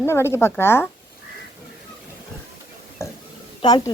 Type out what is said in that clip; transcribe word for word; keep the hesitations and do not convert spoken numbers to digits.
என்ன வேடிக்கை பார்க்குற? டிராக்டர்.